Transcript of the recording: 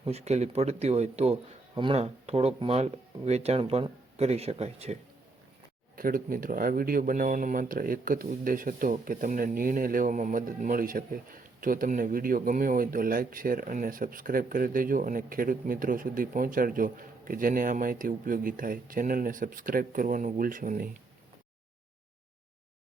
મુશ્કેલી પડતી હોય તો હમણાં થોડોક માલ વેચાણ પણ કરી શકાય છે. ખેડૂત મિત્રો, આ વિડીયો બનાવવાનો માત્ર એક જ ઉદ્દેશ હતો કે તમને નિર્ણય લેવામાં મદદ મળી શકે. જો તમને વિડીયો ગમ્યો હોય તો લાઇક, શેર અને સબસ્ક્રાઈબ કરી દેજો અને ખેડૂત મિત્રો સુધી પહોંચાડજો કે જેને આ માહિતી ઉપયોગી થાય. ચેનલને સબસ્ક્રાઈબ કરવાનું ભૂલશો નહીં.